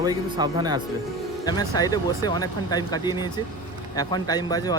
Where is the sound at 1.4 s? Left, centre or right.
Centre.